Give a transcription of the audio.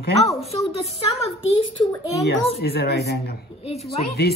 Okay. Oh, so the sum of these two angles yes, is a right angle. Is right? So this.